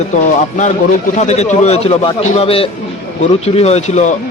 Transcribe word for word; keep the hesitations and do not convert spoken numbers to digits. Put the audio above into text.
তো আপনার গরু কোথা থেকে চুরি হয়েছিল বা কিভাবে গরু চুরি হয়েছিল?